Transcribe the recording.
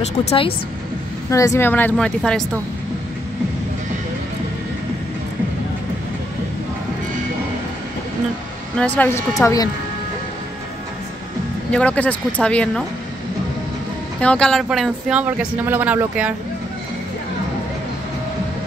¿Lo escucháis? No sé si me van a desmonetizar esto. No sé si lo habéis escuchado bien. Yo creo que se escucha bien, ¿no? Tengo que hablar por encima porque si no me lo van a bloquear.